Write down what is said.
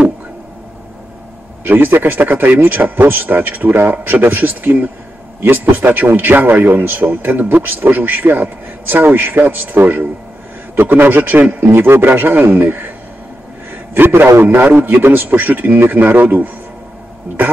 Że jest jakaś taka tajemnicza postać, która przede wszystkim jest postacią działającą. Ten Bóg stworzył świat, cały świat stworzył. Dokonał rzeczy niewyobrażalnych. Wybrał naród jeden spośród innych narodów.